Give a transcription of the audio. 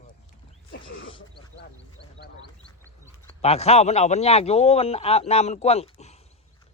ปลาข้าวมันเอามันยากอยู่มันน้ำมันกว้าง